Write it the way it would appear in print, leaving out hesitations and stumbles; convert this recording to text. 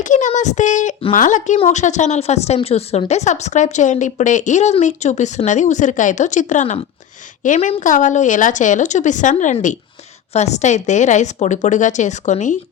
నమస్తే. మా లక్కీ మోక్ష channel first time చూస్తుంటే సబ్స్క్రైబ్ చేయండి. ఇప్పుడే ఈరోజు మీకు చూపిస్తున్నది ఉసిరికాయతో చిత్రాన్నం. ఏమేం కావాలో ఎలా చేయాలో చూపిస్తాను రండి. ఫస్ట్ అయితే రైస్ పొడి పొడిగా చేసుకొని.